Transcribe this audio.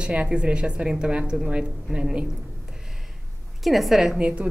Saját ízlése szerint tovább tud majd menni. Ki ne szeretné tudni,